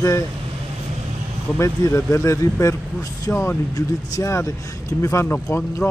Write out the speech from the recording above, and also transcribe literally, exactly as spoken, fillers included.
Come dire, delle ripercussioni giudiziarie che mi fanno controllare.